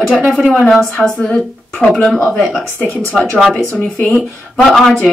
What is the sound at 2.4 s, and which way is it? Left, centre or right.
Speech, centre.